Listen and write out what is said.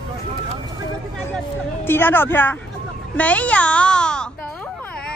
第一张照片没有。等会儿。